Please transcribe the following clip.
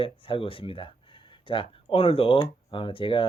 살고 있습니다. 자, 오늘도 제가